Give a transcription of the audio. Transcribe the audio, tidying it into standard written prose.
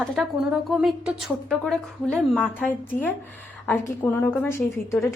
ছাতাটা কোনো রকমে একটু ছোট্ট করে খুলে মাথায় দিয়ে আর কি কোনো রকমে সেই ভিতরে।